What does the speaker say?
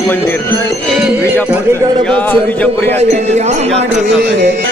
मंदिर विजापूर, या विजापूर यात्रेची यात्रा चालू आहे.